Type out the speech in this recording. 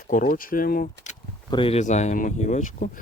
Вкорочуємо, прирізаємо гілочку.